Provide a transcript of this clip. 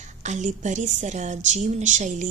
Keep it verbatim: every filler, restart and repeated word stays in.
ಅಲ್ಲಿ ಪರಿಸರ, ಜೀವನ ಶೈಲಿ.